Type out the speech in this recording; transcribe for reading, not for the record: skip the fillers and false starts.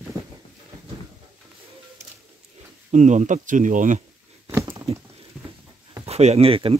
Hmun nuam tak chu ni awm e. Khawiah nge kan.